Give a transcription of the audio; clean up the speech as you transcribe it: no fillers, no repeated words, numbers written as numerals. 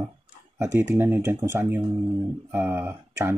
At titingnan nyo dyan kung saan yung channel.